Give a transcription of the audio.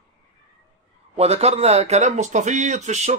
وذكرنا كلام مستفيض في الشكر.